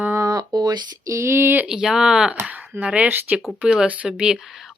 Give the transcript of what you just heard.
Ось, і я нарешті купила собі.